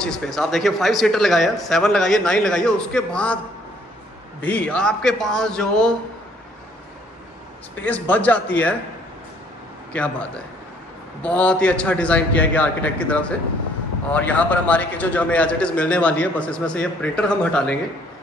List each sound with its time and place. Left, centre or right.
0.0 s a man's voice: centre
4.4 s a man's voice: centre
7.8 s a man's voice: centre
9.9 s a man's voice: centre